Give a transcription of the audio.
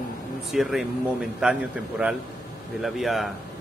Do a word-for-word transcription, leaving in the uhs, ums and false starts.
Un cierre momentáneo, temporal, de la vía.